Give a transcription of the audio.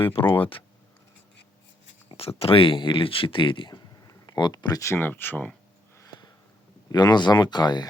Провод. Це 3 или 4. От причина в чому. І воно замикає.